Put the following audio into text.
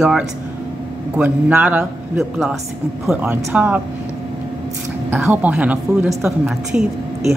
Art Grenada lip gloss and put on top. I hope I don't have no food and stuff in my teeth. It